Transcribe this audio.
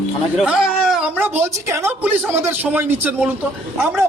হ্যাঁ, আমরা বলছি কেন পুলিশ আমাদের সময় নিচ্ছেন বলুন তো? আমরা।